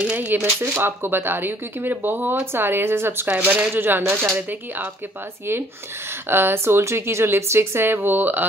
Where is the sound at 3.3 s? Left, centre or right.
Centre.